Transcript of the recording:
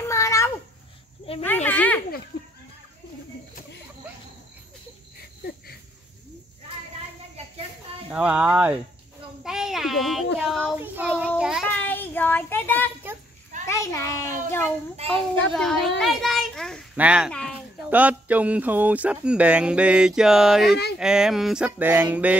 Mơ đâu. Em nói nhà xíu nè. Đâu rồi? Đây là chồn phù tay rồi tới đất. Đây là chồn phù rồi tới đây. Nè, Tết Trung Thu xách đèn đi chơi, em xách đèn đi.